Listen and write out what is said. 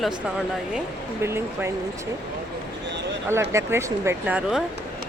వస్తూ ఉన్నాయి బిల్డింగ్ పై నుంచి. అలా డెకరేషన్ పెట్టినారు.